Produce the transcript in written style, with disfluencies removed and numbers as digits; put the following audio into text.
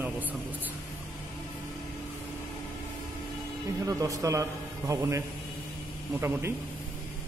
অবস্থান করছে। এই হলো 10তলার ভবনের মোটামুটি।